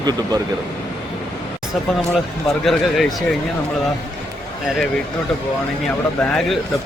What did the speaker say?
Good burger. അപ്പോൾ നമ്മൾ ബർഗറൊക്കെ കഴിച്ച് കഴിഞ്ഞ് നമ്മളിതാ നേരെ വീട്ടിലോട്ട് പോവാണ്. ഇനി അവിടെ ബാഗ്.